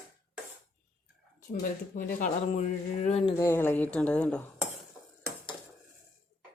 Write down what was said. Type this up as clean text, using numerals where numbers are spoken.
ചെമ്പരത്തിപ്പൂവിന്റെ colour മുഴുവൻ ഇതേ ഇളകിയിട്ടുണ്ട് കണ്ടോ.